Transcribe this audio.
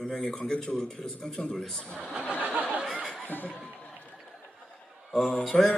조명이 관객적으로 켜져서 깜짝 놀랐어요. 저희는.